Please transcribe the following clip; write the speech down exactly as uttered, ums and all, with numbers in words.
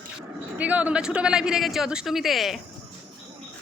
কি গো, তোমরা ছোটবেলায় ফিরে গেছো দুষ্টুমিতে?